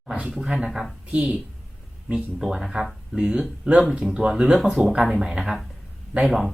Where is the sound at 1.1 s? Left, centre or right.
Right.